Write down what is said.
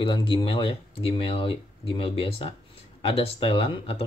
Tampilan Gmail ya, Gmail biasa. Ada setelan atau